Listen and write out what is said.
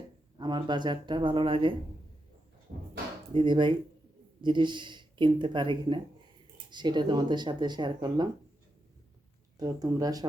আমার বাজারটা ভালো লাগে, দিদিভাই জিনিস কিনতে পারে কিনা সেটা তোমাদের সাথে শেয়ার করলাম। তো তোমরা।